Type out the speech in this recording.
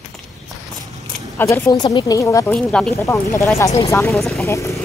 अगर phone submit नहीं होगा तो ही मैं ब्लॉगिंग कर पाऊँगी, अदरवाइज आज तो एग्जाम में हो सकता है।